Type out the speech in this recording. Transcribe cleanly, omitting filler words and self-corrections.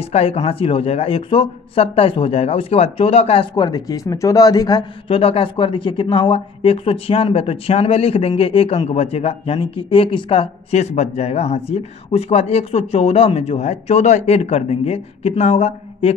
इसका एक हासिल हो जाएगा, 127 हो जाएगा। उसके बाद 14 का स्क्वायर देखिए, इसमें 14 अधिक है, 14 का स्क्वायर देखिए कितना हुआ 196, तो 96 लिख देंगे, एक अंक बचेगा, यानी कि एक इसका शेष बच जाएगा हासिल। उसके बाद 114 में जो है 14 ऐड कर देंगे, कितना होगा?